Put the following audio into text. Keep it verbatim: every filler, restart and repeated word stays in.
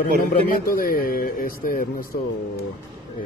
El nombramiento de este Ernesto.